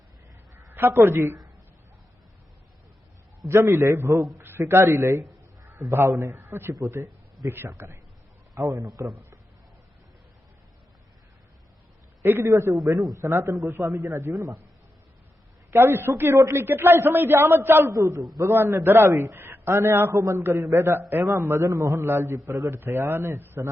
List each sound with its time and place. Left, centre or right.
0.5 s a woman's voice: right
3.4 s a man's voice: right
12.2 s a man's voice: right
14.3 s a man's voice: right
15.7 s a man's voice: right
21.1 s a man's voice: right
22.0 s a man's voice: right